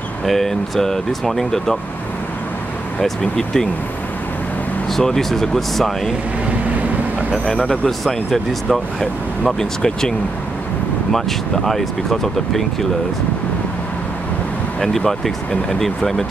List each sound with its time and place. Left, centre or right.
0.2 s speech: centre
3.0 s speech: centre
4.9 s speech: centre
7.4 s speech: left
7.8 s speech: centre
14.8 s speech: centre